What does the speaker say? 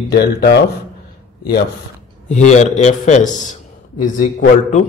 Delta of F. Here Fs is equal to